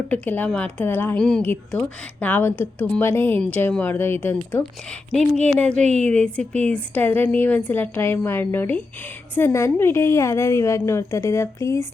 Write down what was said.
ಊಟಕ್ಕೆಲ್ಲ ಮಾಡ್ತಾರಲ್ಲ, ಹಂಗಿತ್ತು. ನಾವಂತೂ ತುಂಬಾ ಎಂಜಾಯ್ ಮಾಡಿದೆವು ಇದಂತೂ. ನಿಮಗೇನಾದರೂ ಈ ರೆಸಿಪಿ ಇಷ್ಟ ಆದರೆ ನೀವೊಂದ್ಸಲ ಟ್ರೈ ಮಾಡಿ ನೋಡಿ. ಸೊ ನನ್ನ ವಿಡಿಯೋ ಯಾರ್ಯಾರು ಇವಾಗ ನೋಡ್ತಾ ಇದ್ದೀರಾ, ಪ್ಲೀಸ್.